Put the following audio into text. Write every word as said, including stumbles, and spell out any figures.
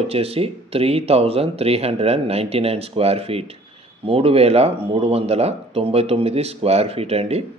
వచ్చేసి three thousand three hundred and ninety nine square feet, మూడు వేల మూడు వందల తొంభై తొమ్మిది స్క్వేర్ ఫీట్ అండి.